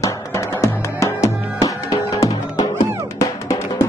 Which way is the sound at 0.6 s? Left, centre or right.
Left.